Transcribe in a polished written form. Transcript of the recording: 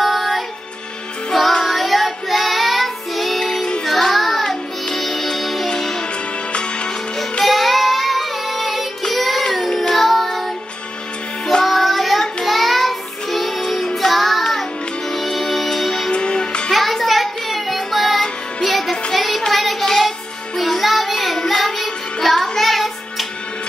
For your blessings on me. Thank you, Lord, for your blessings on me. Happy Sabbath, everyone. We are the Filipaina Kids. We love you and love you. God bless.